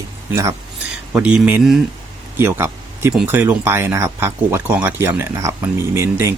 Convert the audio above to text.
นะครับพอดีเม้นเกี่ยวกับที่ผมเคยลงไปนะครับพระกุวัดคลองกระเทียมเนี่ยนะครับมันมีเม้นเด้ง